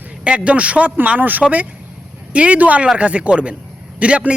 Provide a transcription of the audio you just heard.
একজন সৎ মানুষ হবে, এই দোয়া আল্লাহর কাছে করবেন। যদি আপনি